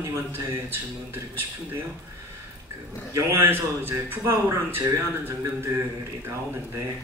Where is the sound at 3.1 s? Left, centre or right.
Right.